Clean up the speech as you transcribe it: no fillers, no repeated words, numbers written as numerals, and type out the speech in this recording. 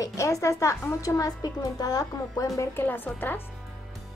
Esta está mucho más pigmentada, como pueden ver, que las otras.